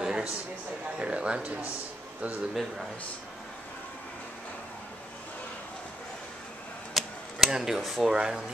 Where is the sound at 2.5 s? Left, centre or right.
Centre.